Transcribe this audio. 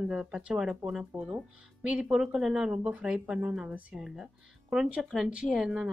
அந்த பச்சை வாடை போனால் போதும். மீதி பொருட்கள் எல்லாம் ரொம்ப ஃப்ரை பண்ணணும்னு அவசியம் இல்லை. கொஞ்சம் க்ரன்ச்சியாக இருந்தால்.